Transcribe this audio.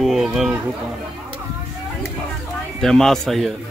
Guck mal. Der Master hier.